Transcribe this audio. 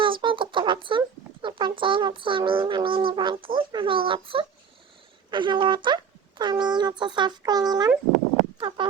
আসবে, দেখতে পাচ্ছেন। এ পর্যায়ে হচ্ছে আমি নামিয়ে নিব আর কি, হয়ে গেছে হালুয়াটা। তো আমি হচ্ছে সার্ভ করে নিলাম। তারপর।